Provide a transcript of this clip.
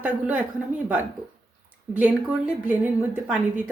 পাতাগুলো এখন আমি বাটবো। ব্লেন্ড করলে ব্লেন্ডের মধ্যে পানি দিতে।